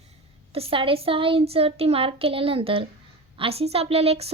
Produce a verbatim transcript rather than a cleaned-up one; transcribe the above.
तर साडेसहा इंचवरती मार्क केल्यानंतर अशीच आपल्याला एक.